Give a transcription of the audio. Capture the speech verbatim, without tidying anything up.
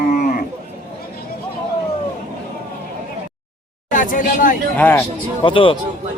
হ্যাঁ, কত?